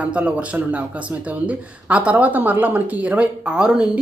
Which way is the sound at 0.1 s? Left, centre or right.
Centre.